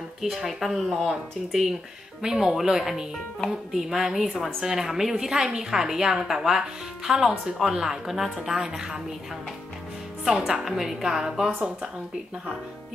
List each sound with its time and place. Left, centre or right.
0.2 s a woman's voice: centre
10.2 s a woman's voice: centre